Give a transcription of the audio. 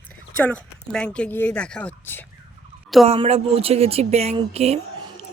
চলো ব্যাংকে গিয়েই দেখা হচ্ছে। তো আমরা পৌঁছে গেছি ব্যাংকে।